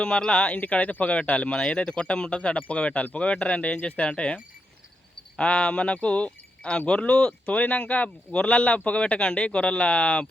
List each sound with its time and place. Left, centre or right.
0.0 s speech: centre
0.5 s speech: left
5.4 s speech: centre